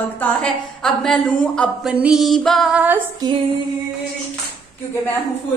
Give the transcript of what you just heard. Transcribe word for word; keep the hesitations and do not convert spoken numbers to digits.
लगता है। अब मैं लूं अपनी बास्केट, क्योंकि मैं हूँ।